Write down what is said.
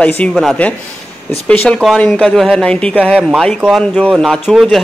Spicy भी बनाते हैं। स्पेशल कॉर्न इनका जो है 90 का है। माई कॉर्न जो नाचोज